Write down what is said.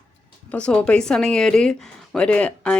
അപ്പോൾ soap ice ആണെങ്കിൽ ഒരു